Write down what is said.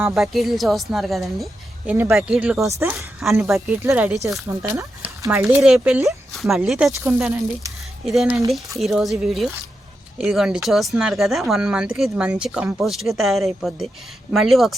బకెట్లు చూస్తున్నారు కదండి, ఎన్ని బకెట్లకు వస్తే అన్ని బకెట్లు రెడీ చేసుకుంటాను. మళ్ళీ రేపు వెళ్ళి మళ్ళీ తెచ్చుకుంటానండి. ఇదేనండి ఈరోజు వీడియో. ఇదిగోండి చూస్తున్నారు కదా, 1 మంత్కి ఇది మంచి కంపోస్ట్గా తయారైపోద్ది. మళ్ళీ.